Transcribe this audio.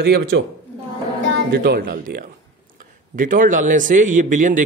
दिया बच्चों? डिटॉल डाल दिया। डिटॉल डालने से ये विलयन।